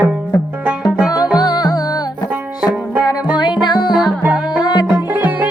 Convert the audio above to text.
আমার সোনার ময়না পাখি।